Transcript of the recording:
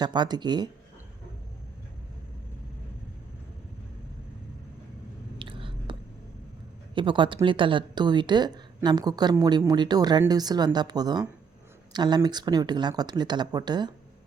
சப்பாத்திக்கு. இப்போ கொத்தமல்லி தழை தூவிட்டு நம்ம குக்கர் மூடிட்டு ஒரு 2 விசில் வந்தால் போதும். நல்லா மிக்ஸ் பண்ணி விட்டுக்கலாம் கொத்தமல்லி தழை போட்டு.